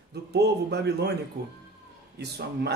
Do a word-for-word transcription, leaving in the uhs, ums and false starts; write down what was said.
Do povo babilônico e sua